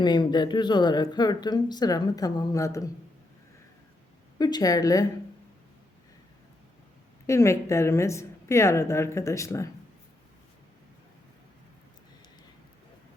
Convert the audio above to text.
İlmeğimi de düz olarak ördüm. Sıramı tamamladım. Üçerli ilmeklerimiz bir arada arkadaşlar.